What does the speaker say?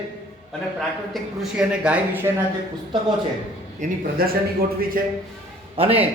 અને પ્રાકૃતિક કૃષિ અને ગાય વિશેના જે પુસ્તકો છે એની પ્રદર્શની ગોઠવી છે અને.